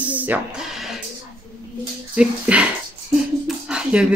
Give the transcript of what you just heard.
Ja. Hier.